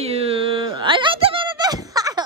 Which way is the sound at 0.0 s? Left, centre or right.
Right.